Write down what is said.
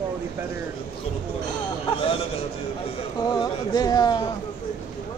Quality better. Og det.